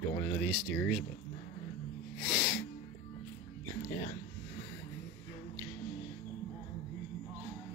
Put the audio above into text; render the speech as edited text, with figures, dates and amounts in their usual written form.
Going into these steers, but yeah.